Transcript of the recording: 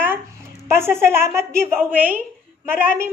Pasasalamat giveaway. Maraming